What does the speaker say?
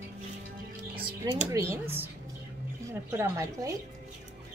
Spring greens. I'm going to put on my plate.